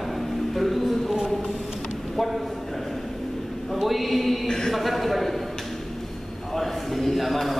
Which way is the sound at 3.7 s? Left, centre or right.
Centre.